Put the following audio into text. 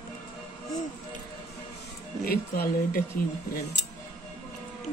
এই কালো, এটা কি?